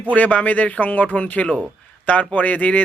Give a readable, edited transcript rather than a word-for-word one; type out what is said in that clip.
বামেদের সংগঠন ছিল। তারপরে ধীরে।